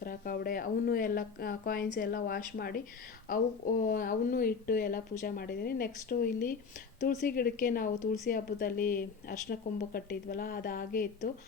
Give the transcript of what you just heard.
ಕವಡೆ ಅವನು ಎಲ್ಲ ಕಾಯಿನ್ಸ್ ಎಲ್ಲ ವಾಶ್ ಮಾಡಿ ಅವನ್ನು ಇಟ್ಟು ಎಲ್ಲ ಪೂಜೆ ಮಾಡಿದ್ದೀನಿ. ನೆಕ್ಸ್ಟು ಇಲ್ಲಿ ತುಳಸಿ ಗಿಡಕ್ಕೆ ನಾವು ತುಳಸಿ ಹಬ್ಬದಲ್ಲಿ ಅರಿಶಿನ ಕೊಂಬು ಕಟ್ಟಿದ್ವಲ್ಲ, ಅದು ಹಾಗೇ ಇತ್ತು.